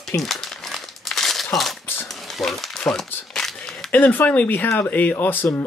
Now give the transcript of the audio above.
Pink tops or fronts. And then finally we have a awesome